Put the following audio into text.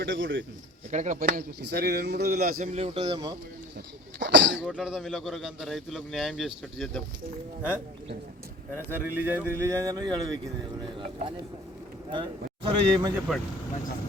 పెట్టకూడదు. ఎక్కడెక్కడ పని చూసి. సరే, 2-3 రోజులు అసెంబ్లీ ఉంటుందేమో, కొట్లాడదాం. ఇలా కొరకు అంత రైతులకు న్యాయం చేసేటట్టు చేద్దాం. ఆ? అయినా సరే రిలీజ్ అయింది, రిలీజ్ అయింది అని ఎడవెక్కింది. సరే, చేయమని చెప్పండి.